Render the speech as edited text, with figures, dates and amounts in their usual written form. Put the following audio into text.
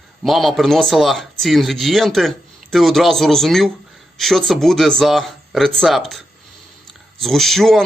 Мама приносила ці інгредієнти, ти одразу розумів, що це буде за рецепт. Згущенка.